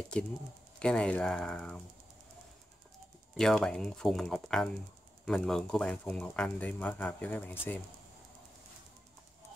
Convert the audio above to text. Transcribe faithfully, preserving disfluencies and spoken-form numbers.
Chín. Cái này là do bạn Phùng Ngọc Anh, mình mượn của bạn Phùng Ngọc Anh để mở hộp cho các bạn xem.